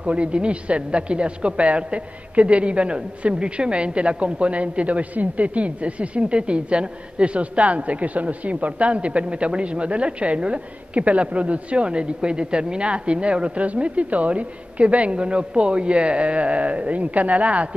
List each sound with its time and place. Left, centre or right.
0.0 s a woman's voice: right